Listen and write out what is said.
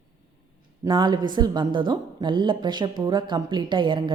4 whistle வந்ததும் நல்ல pressure பூரா கம்ப்ளீட்டாக இறங்க.